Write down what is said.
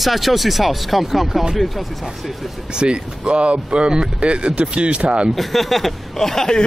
Inside Chelsea's house. Come, come, come. I'll be in Chelsea's house. See, see, see. See, diffused hand.